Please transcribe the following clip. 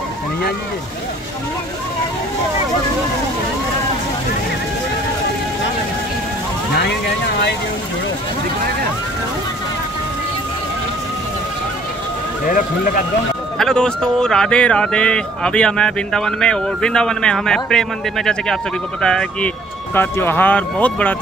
Hello दोस्तों, राधे राधे। अभी हम हैं वृंदावन में और वृंदावन में हम हैं प्रेम मंदिर में। जैसे कि आप सभी को पता है कि का त्यौहार बहुत बड़ा।